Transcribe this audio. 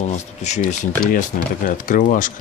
У нас тут еще есть интересная такая открывашка.